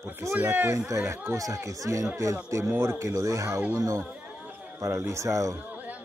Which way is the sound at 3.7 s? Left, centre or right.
Right.